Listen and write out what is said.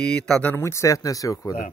E tá dando muito certo, né, seu Okuda? Tá.